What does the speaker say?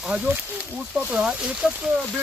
हा जो ऊस पाहतोय हा एकच बेड.